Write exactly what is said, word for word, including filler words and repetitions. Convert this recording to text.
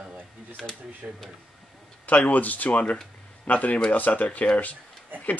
By the way, he just had three straight birdies. Tiger Woods is two under. Not that anybody else out there cares. I can